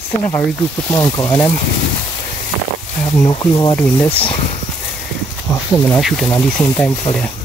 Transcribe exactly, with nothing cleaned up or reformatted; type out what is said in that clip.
Still never regroup with my uncle and them. I have no clue how I'm doing this. I'm filming and shooting at the same time for you.